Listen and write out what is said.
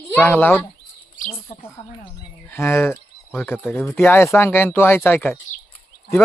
चांगला हो. हा, ओळखत आहे. ती आहे सांग काय आणि तू आहेच आहे काय. ती.